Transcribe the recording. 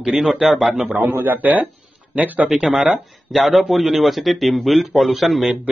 Green होते हैं और बाद में ब्राउन हो जाते हैं। नेक्स्ट टॉपिक है हमारा Jadavpur university team build pollution में